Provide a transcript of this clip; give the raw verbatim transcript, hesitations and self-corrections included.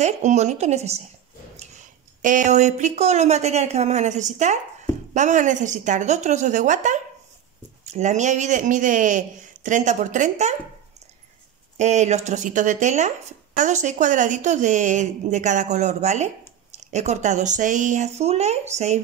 Un bonito neceser. Eh, os explico los materiales que vamos a necesitar. Vamos a necesitar dos trozos de guata. La mía mide, mide treinta por treinta. Eh, los trocitos de tela, seis cuadraditos de, de cada color, ¿vale? He cortado seis azules, seis